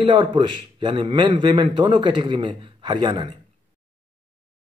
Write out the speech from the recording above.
महिला और पुरुष यानी मेन वेमेन दोनों कैटेगरी में हरियाणा ने।